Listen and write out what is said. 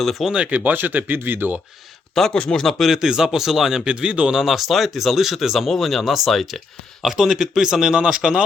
Телефона, який бачите під відео. Також можна перейти за посиланням під відео на наш сайт і залишити замовлення на сайті. А хто не підписаний на наш канал,